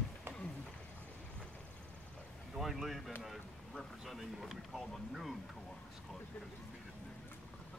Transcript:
Dwayne Lieb, and I'm representing what we call the Noon Kiwanis Club because we meet at noon.